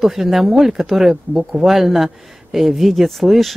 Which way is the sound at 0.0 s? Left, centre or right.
Centre.